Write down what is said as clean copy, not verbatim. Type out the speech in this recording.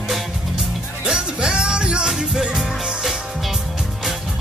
There's a bounty on your face.